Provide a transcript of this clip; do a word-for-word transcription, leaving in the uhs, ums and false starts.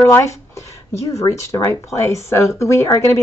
Life, you've reached the right place. So we are gonna be